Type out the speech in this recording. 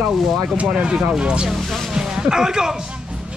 较有哦，爱讲半点钟较有哦。啊，我讲。